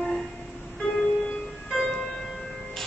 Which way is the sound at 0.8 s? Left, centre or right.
Centre.